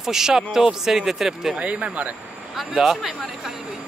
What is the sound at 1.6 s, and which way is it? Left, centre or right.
Speech, right.